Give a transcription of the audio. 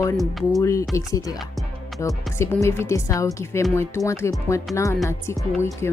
Boul, etc. Donk, se pou m evite sa yo ki fè mwen tou antre pwent lan nan ti kouri ke.